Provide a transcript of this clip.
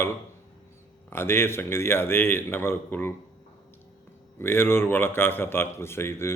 அதே சங்கதியை அதே நபருக்குள் வேறொரு வழக்காக தாக்கல் செய்து.